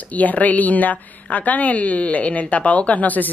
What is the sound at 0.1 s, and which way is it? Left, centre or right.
A woman's voice, left.